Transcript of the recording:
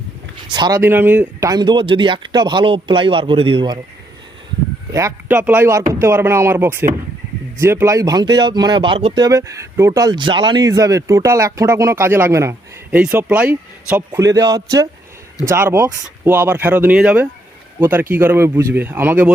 সারাদিন আমি টাইম দেবো, যদি একটা ভালো প্লাই বার করে দিতে পারো। একটা প্লাই বার করতে পারবে না আমার বক্সে। যে প্লাই ভাঙতে যাবে, মানে বার করতে যাবে, টোটাল জ্বালানি হিসাবে টোটাল এক ফোঁটা কোনো কাজে লাগবে না। এইসব প্লাই সব খুলে দেওয়া হচ্ছে, যার বক্স ও আবার ফেরত নিয়ে যাবে, ও তার কী করবে বুঝবে। আমাকে।